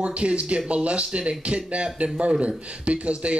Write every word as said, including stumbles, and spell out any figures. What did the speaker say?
More kids get molested and kidnapped and murdered because they